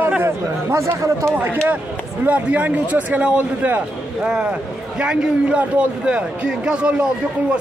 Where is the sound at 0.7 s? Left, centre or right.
Right; by 7.0 s centre.